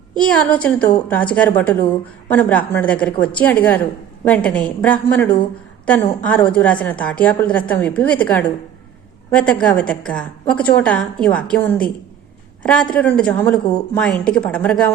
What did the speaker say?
ఈ ఆలోచనతో రాజుగారి భటులు మన బ్రాహ్మణుడి దగ్గరికి వచ్చి అడిగారు. వెంటనే బ్రాహ్మణుడు తను ఆ రోజు రాసిన తాటియాకుల ద్రస్తం విప్పి వెతికాడు. వెతగ్గా వెతగ్గా ఒకచోట ఈ వాక్యం ఉంది. రాత్రి 2 జాములకు మా ఇంటికి పడమరగా